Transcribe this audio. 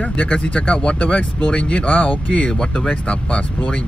Dia kasih cakap water wax RM10. Ah, okey, water wax tak apa, RM10.